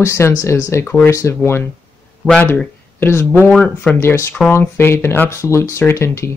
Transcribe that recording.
Sense is a coercive one. Rather, it is born from their strong faith and absolute certainty.